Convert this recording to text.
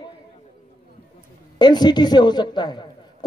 NCT से हो सकता है।